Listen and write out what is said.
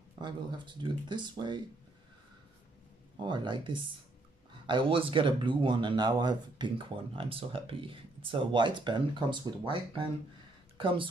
I will have to do it this way. Oh, I like this. I always get a blue one and now I have a pink one. I'm so happy. It's a white pen, comes with white pen, comes